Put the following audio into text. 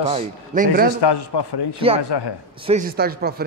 Tá aí. Lembrando 6 estágios para frente, mais a ré. 6 estágios para frente.